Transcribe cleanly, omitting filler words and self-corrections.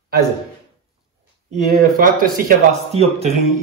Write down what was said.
Also, ihr fragt euch sicher, was Dioptrie